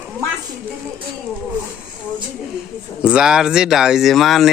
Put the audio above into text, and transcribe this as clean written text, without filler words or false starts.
যার যেটা ওই যে মানে।